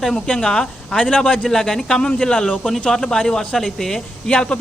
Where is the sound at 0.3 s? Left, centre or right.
Left.